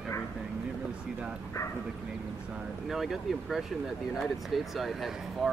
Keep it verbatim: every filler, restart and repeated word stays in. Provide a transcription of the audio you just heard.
Everything. You didn't really see that with the Canadian side. Now, I got the impression that the United States side had far